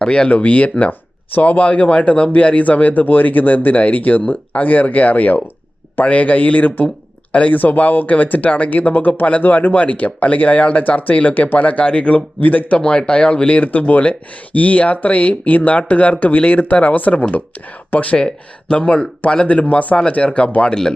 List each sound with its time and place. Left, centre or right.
0.0 s speech: left
11.9 s speech: left
12.4 s speech: left
18.7 s speech: left